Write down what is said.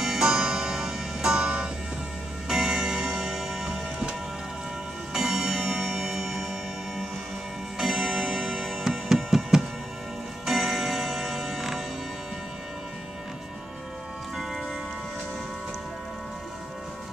(no speech)